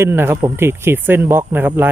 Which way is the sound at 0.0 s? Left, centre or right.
Centre.